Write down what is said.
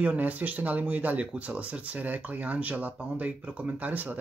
Bio nesvješten, ali mu je i dalje kucalo srce, rekla je Anđela, pa onda i prokomentarisala da